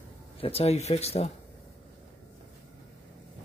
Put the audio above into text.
That's how you fix stuff?